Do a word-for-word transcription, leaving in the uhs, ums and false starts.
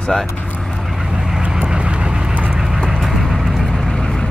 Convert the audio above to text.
So.